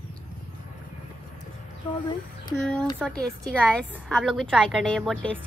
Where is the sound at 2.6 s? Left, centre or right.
Centre.